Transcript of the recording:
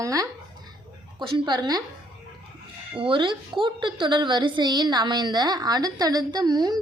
Question பாருங்கள். ஒரு கூட்டுத்தொடர் வரிசையில் அமைந்த அடுத்தடுத்த மூன்று